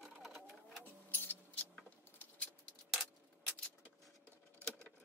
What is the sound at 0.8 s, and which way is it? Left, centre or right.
Music, left.